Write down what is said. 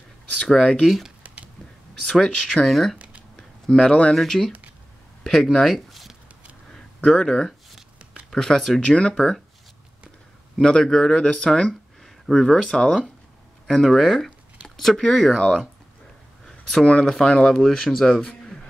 Scraggy, Switch Trainer, Metal Energy, Pignite, Gurdurr, Professor Juniper, another Gurdurr this time, Reverse Holo, and the rare, Serperior Holo. So one of the final evolutions of